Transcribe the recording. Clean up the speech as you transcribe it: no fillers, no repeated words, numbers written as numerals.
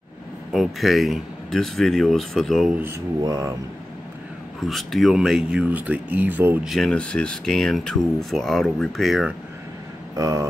Okay, this video is for those who still may use the Evogenesis scan tool for auto repair.